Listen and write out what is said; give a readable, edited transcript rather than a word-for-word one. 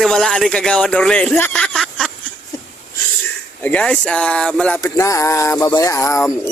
Wala ni Kagawad Orlin. Guys, malapit na, mamaya.